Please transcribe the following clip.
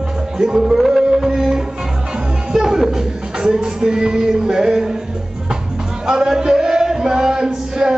In the burning. Definitely. 16 men on a dead man's chest.